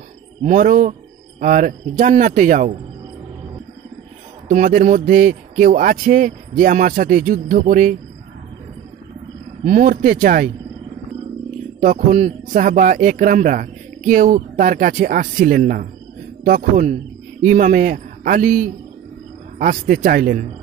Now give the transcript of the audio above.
মরো আর জান্নাতে যাও। তোমাদের মধ্যে কেউ আছে যে আমার সাথে যুদ্ধ করে মরতে চায়? তখন সাহাবা একরামরা কেউ তার কাছে আসছিলেন না। তখন ইমামে আলী আসতে চাইলেন।